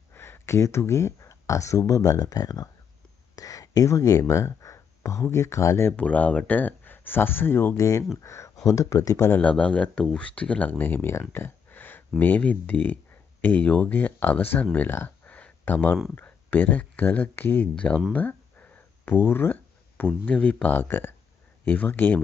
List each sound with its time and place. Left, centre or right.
0.1 s speech: left
5.9 s speech: centre; by 9.4 s left
9.4 s speech: centre